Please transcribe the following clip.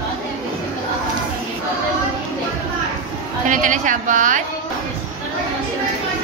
चलो चलो शाबाश।